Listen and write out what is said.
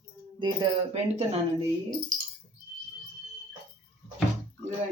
దీంట్లో పిండుతున్నానండి.